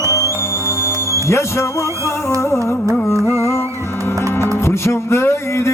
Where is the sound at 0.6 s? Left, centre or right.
Left.